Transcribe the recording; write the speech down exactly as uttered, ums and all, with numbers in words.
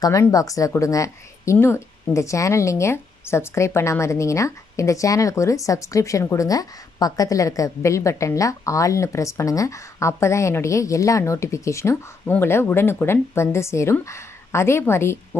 Comment பாக்ஸில் கொடுங்க. இன்னும் இந்த சேனல் நீங்கள் சப்ஸ்கிரைப் பண்ணாமல் இருந்தீங்கன்னா இந்த சேனலுக்கு ஒரு சப்ஸ்கிரிப்ஷன் கொடுங்க. பக்கத்தில் இருக்க பெல் பட்டனில் ஆல்னு ப்ரெஸ் பண்ணுங்கள். அப்போ தான் என்னுடைய எல்லா நோட்டிஃபிகேஷனும் உங்களை உடனுக்குடன் வந்து சேரும். அதே மாதிரி.